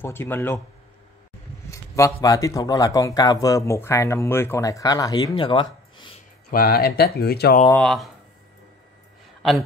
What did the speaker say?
Hồ Chí Minh luôn. Vâng, và tiếp tục đó là con Cover 1250, con này khá là hiếm nha các bác. Và em test gửi cho anh.